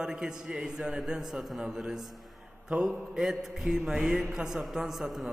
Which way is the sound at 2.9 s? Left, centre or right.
Centre.